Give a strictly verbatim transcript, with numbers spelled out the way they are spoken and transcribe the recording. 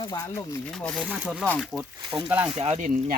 ผักหวานลงนี่เห็นบ่ผมมาทดลองขุดผมกำลังจะเอาดิน